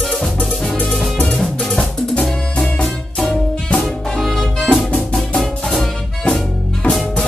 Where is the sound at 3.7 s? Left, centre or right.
Centre.